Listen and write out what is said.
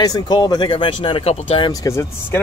Nice and cold. I think I mentioned that a couple times because it's going